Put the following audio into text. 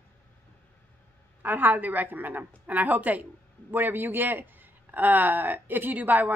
I highly recommend them. And I hope that whatever you get, if you do buy one,